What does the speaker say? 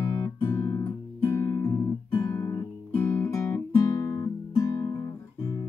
(no speech)